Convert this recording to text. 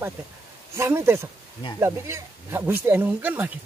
Teh. Sami teh sok. Nya. Da abdi ka Gusti anu nuhunkeun mah kitu.